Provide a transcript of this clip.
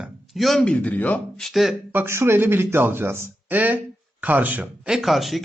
Yön bildiriyor. İşte bak şurayla birlikte alacağız. E karşı. E karşıyı.